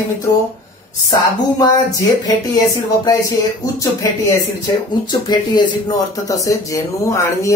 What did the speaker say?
મિત્રો, સાબુમાં જે fatty acid વપરાય છે એ ઉચ્ચ ફેટી એસિડ છે. ઉચ્ચ ફેટી એસિડનો અર્થ થશે જેનું આણ્વીય